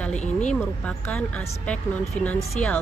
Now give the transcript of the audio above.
Kali ini merupakan aspek non-finansial.